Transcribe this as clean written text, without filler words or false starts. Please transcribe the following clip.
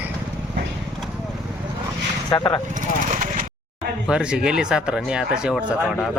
17 फरशी गेली 17 नाही, आता शेवटचा थोडा आता.